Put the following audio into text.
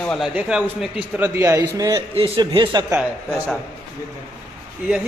वाला है। देख रहा है उसमें किस तरह दिया है, इसमें इससे भेज सकता है पैसा। यही।